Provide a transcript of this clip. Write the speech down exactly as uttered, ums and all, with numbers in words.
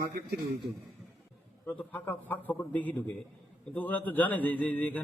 Market থেকে ঢুকতো। ওরা তো ফাঁকা ফাঁক ফকর দেখি ঢুকে, কিন্তু ওরা তো জানে যে যে এখানে।